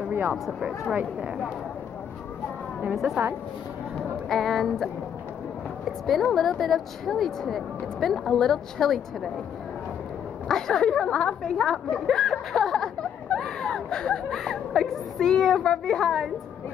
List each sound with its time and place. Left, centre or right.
0.1 s a sound: right
4.3 s a woman's voice: centre
10.5 s speech: centre